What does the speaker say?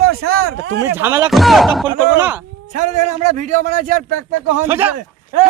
Sir. তুমি ঝামেলা করছো, তা ফোন করবো না? স্যার, দেখেন আমরা ভিডিও বানাচ্ছি আর প্যাক প্যাক হন। সোজা।